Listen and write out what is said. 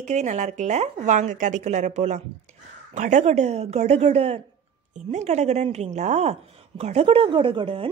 கேட்கவே நல்லா இருக்குல்ல? வாங்க கதைக்குள்ளார போகலாம். கடகட கடகட. என்ன கடகடன்றீங்களா? கடகட கடகடன்னு.